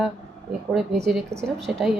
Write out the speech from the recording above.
করে ভেজে রেখেছিলাম সেটাই।